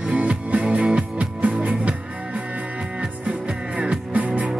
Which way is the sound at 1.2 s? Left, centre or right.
Right.